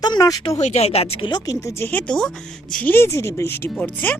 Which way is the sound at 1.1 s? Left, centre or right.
Left.